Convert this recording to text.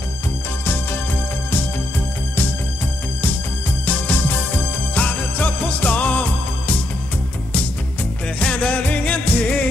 Han är trött på stan. Det händer ingenting.